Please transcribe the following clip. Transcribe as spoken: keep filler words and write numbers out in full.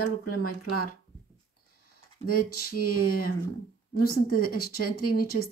Lucrurile mai clar. Deci, nu sunt excentric, nici.